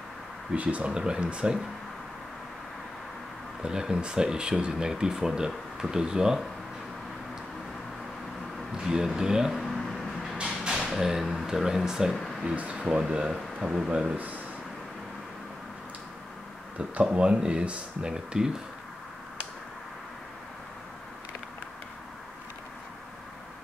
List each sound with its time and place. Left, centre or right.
0.6 s speech: right
0.9 s speech: centre
3.6 s speech: centre
8.7 s speech: centre
9.5 s a sound: centre
10.7 s speech: centre
12.5 s speech: right
14.1 s speech: right
16.7 s speech: right